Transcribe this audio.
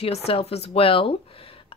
Yourself as well.